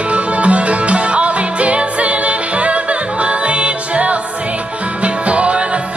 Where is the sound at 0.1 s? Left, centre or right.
Right.